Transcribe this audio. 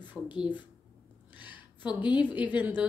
Forgive. Forgive even though.